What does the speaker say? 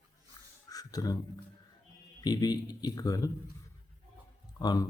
সুতরাং PB equal 1।